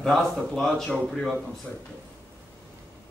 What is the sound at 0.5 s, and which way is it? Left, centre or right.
Speech, centre.